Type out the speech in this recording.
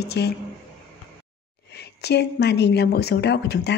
Trên màn hình là mẫu số đo của chúng ta.